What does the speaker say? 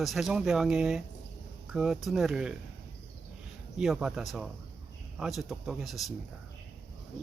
세종대왕의 그 두뇌를 이어받아서 아주 똑똑했었습니다.